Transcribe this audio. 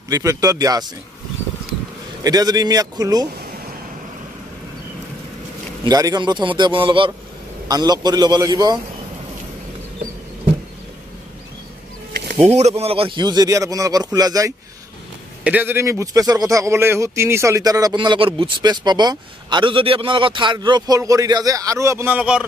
Reflector দিয়া আছে। এতিয়া যদি আমি ইয়াক খোলো, গাড়ীখন প্ৰথমতে আপোনালোকৰ আনলক কৰি ল'ব লাগিব। বহুত আপোনালোকৰ হিউজ এৰিয়াত আপোনালোকৰ খোলা যায়। এতিয়া যদি আমি বুট স্পেচৰ কথা ক'বলৈ আহোঁ, 300 লিটাৰৰ আপোনালোকৰ বুট স্পেচ পাব। আৰু যদি আপোনালোকৰ থাৰ্ড ৰ' ফ'ল্ড কৰি দিয়া যায়, আৰু আপোনালোকৰ।